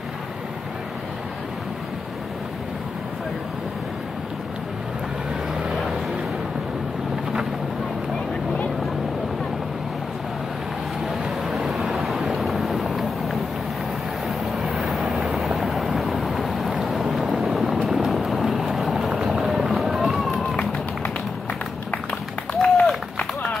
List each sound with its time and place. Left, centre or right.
11.2 s vehicle: centre
14.6 s vehicle: centre
22.5 s a sound: left